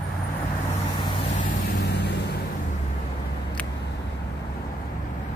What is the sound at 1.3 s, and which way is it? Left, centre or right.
Vehicle, left.